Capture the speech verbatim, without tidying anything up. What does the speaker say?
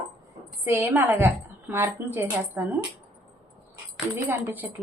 Same అలాగా marking చేసేస్తాను. ఇది కనిపించట్లేదు.